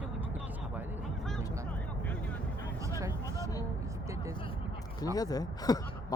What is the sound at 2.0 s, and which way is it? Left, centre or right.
Vehicle, centre.